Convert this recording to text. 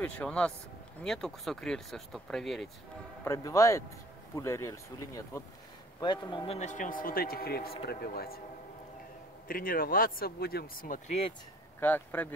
У нас нету кусок рельсы, чтобы проверить, пробивает пуля рельсу или нет. Вот поэтому мы начнем с вот этих рельс пробивать. Тренироваться будем, смотреть, как пробивать.